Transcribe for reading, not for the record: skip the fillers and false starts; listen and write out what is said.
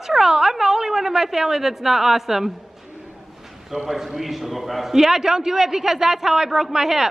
I'm the only one in my family that's not awesome. So if I squeeze, she'll go faster. Yeah, don't do it because that's how I broke my hip.